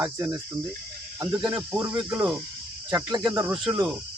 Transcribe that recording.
Oxygen ఇస్తుంది. అందుకనే పూర్వీకులు చెట్ల కింద ఋషులు.